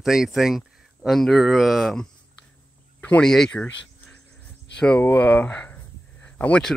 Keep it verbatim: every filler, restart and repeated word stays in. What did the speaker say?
Anything under um, twenty acres. So uh, I went to